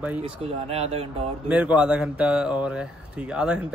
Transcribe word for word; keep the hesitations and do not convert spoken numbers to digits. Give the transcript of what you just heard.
भाई। इसको जाना है आधा घंटा और दूर। मेरे को आधा घंटा और है, ठीक है, आधा घंटा।